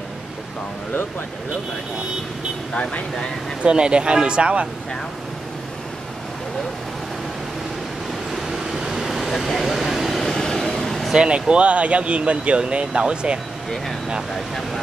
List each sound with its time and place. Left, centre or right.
2.7 s speech: left
3.6 s speech: right
8.3 s vehicle: centre
10.8 s a sound: centre
11.1 s speech: right
14.3 s speech: centre